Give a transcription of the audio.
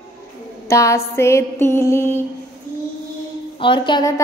ता से तीली। और क्या होता है?